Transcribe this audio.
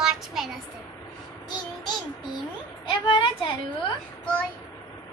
Watchman వస్తాడు. టిన్ టిన్ టిన్. ఎవరొచ్చారు?